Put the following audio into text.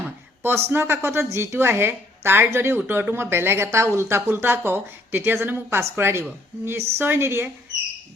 প্ৰশ্ন কাকতত যিটো আহে, তাৰ যদি উত্তৰটো মই বেলেগ এটা উল্টা পুল্টা কওঁ, তেতিয়া জানো মোক পাছ কৰাই দিব? নিশ্চয় নিদিয়ে।